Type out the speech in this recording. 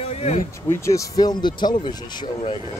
We just filmed a television show right here.